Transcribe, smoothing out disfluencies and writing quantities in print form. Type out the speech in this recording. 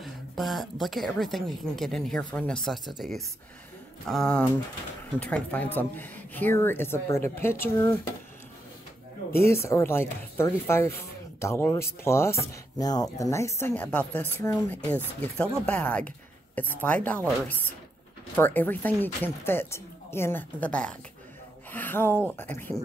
But look at everything you can get in here for necessities. I'm trying to find some. Here is a Brita pitcher. These are like $35 plus. Now, the nice thing about this room is you fill a bag. It's $5 for everything you can fit in the bag. How, I mean,